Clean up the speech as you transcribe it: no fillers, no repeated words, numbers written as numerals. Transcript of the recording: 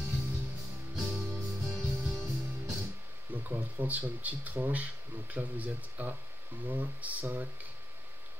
Donc on va prendre sur une petite tranche. Donc là vous êtes à moins 5.